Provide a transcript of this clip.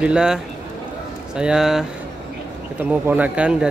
Alhamdulillah saya ketemu ponakan.